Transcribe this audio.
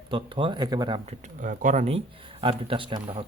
তথ্য একেবারে আপডেট করা নেই। আপডেট আসলে আমরা।